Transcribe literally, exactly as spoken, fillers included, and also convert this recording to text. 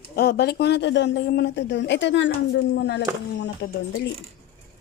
Oh, balik mo na to doon. Lagyan mo na to doon. Ito na lang doon muna. Lagyan mo muna to doon. Dali.